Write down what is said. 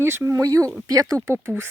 Ніж мою п'яту.